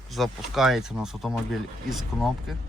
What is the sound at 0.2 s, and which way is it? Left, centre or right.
Speech, centre.